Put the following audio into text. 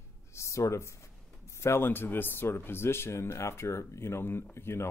Sort of fell into this sort of position after, you know,